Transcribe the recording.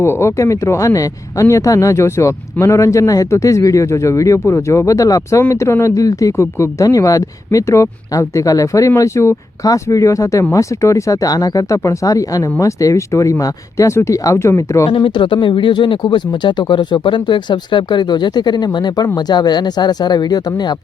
Okay મિત્રો, અને અન્યથા ન જોશો, મનોરંજનના હેતુથી જ વિડીયો જોજો. વિડીયો પૂરો જોવા બદલ આપ સૌ મિત્રોનો દિલથી ખૂબ ખૂબ ધન્યવાદ. મિત્રો, આવતીકાલે ફરી મળીશું ખાસ વિડીયો સાથે, મસ્ત સ્ટોરી સાથે, આના કરતાં પણ સારી અને મસ્ત એવી સ્ટોરીમાં. ત્યાં સુધી આવજો મિત્રો. અને મિત્રો, તમે વિડીયો જોઈને ખૂબ જ મજા તો કરો છો, પરંતુ એક સબસ્ક્રાઇબ કરી દો, જેથી કરીને મને પણ મજા આવે અને સારા સારા વિડીયો તમને.